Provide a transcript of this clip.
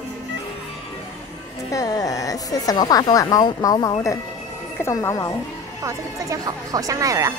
这个是什么画风啊？毛毛毛的，各种毛毛。哦，这件好好香奈儿啊。